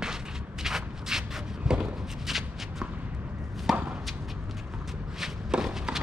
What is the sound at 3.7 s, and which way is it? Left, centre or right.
Chop, centre.